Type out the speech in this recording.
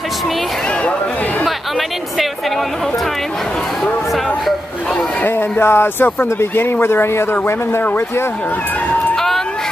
Pushed me, but I didn't stay with anyone the whole time. So. And so from the beginning, were there any other women there with you? Or?